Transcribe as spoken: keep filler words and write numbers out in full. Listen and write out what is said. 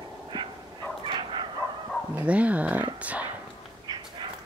That.